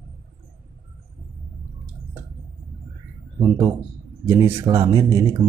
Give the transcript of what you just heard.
Untuk jenis kelamin ini.